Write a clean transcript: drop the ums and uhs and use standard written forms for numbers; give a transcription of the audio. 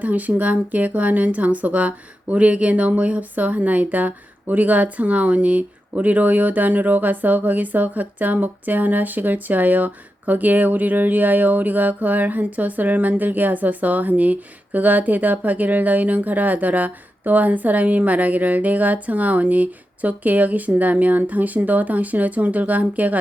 당신과 함께 거하는 장소가 우리에게 너무 협소하나이다. 우리가 청하오니 우리로 요단으로 가서 거기서 각자 목재 하나씩을 취하여 거기에 우리를 위하여 우리가 거할 한 초소를 만들게 하소서 하니 그가 대답하기를 너희는 가라 하더라. 또 한 사람이 말하기를 내가 청하오니 좋게 여기신다면 당신도 당신의 종들과 함께